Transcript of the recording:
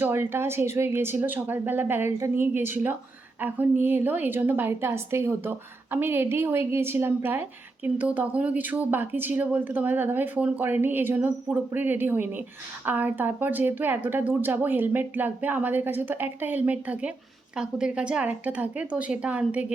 জলটা শেষ হয়ে গিয়েছিলো, সকালবেলা ব্যারেলটা নিয়ে গিয়েছিলো, এখন নিয়ে এলো, এই জন্য বাড়িতে আসতেই হতো। আমি রেডি হয়ে গিয়েছিলাম প্রায়, কিন্তু তখনও কিছু বাকি ছিল বলতে তোমাদের দাদাভাই ফোন করেনি, এই জন্য পুরোপুরি রেডি হইনি। আর তারপর যেহেতু এতটা দূর যাব, হেলমেট লাগবে। আমাদের কাছে তো একটা হেলমেট থাকে, কাকুদের কাছে আর একটা থাকে, তো সেটা আনতে।